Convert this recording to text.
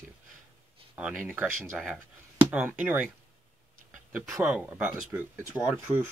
On any questions I have. Anyway, the pro about this boot, it's waterproof.